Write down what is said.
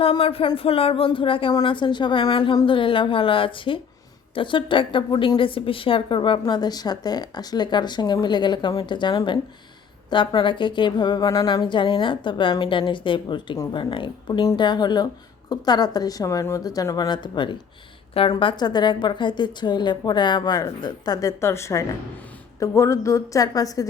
আমার friend follower বন্ধুরা, কেমন আছেন সবাই? আমি আলহামদুলিল্লাহ ভালো আছি। তো ছোট্ট একটা pudding recipe share করবো আপনাদের সাথে। আসলে কারোর সঙ্গে মিলে গেলে কমেন্টে জানাবেন। তো আপনারা কে কে এইভাবে বানান আমি জানি না, তবে আমি ড্যানিশ দিয়ে পুডিং বানাই। পুডিংটা হলো খুব তাড়াতাড়ি সময়ের মধ্যে যেন বানাতে পারি, কারণ বাচ্চাদের একবার খাইতে ইচ্ছে হইলে পরে আবার তাদের তরস হয় না। তো গরুর দুধ 4-5 কেজি।